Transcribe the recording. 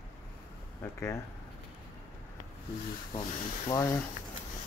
Okay, this is from Inflyer.